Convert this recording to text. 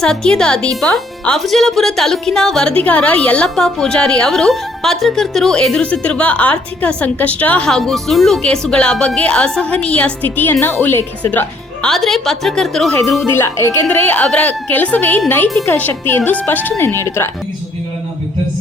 ಸತ್ಯದ ದೀಪ. ಅಫಜಲಪುರ ತಾಲೂಕಿನ ವರದಿಗಾರ ಯಲ್ಲಪ್ಪ ಪೂಜಾರಿ ಅವರು ಪತ್ರಕರ್ತರು ಎದುರಿಸುತ್ತಿರುವ ಆರ್ಥಿಕ ಸಂಕಷ್ಟ ಹಾಗೂ ಸುಳ್ಳು ಕೇಸುಗಳ ಬಗ್ಗೆ ಅಸಹನೀಯ ಸ್ಥಿತಿಯನ್ನ ಉಲ್ಲೇಖಿಸಿದ್ರು. ಆದರೆ ಪತ್ರಕರ್ತರು ಹೆದರುವುದಿಲ್ಲ, ಏಕೆಂದರೆ ಅವರ ಕೆಲಸವೇ ನೈತಿಕ ಶಕ್ತಿ ಎಂದು ಸ್ಪಷ್ಟನೆ ನೀಡಿದರು. ಸುದ್ದಿಗಳನ್ನು ಬಿತ್ತರಿಸಿ.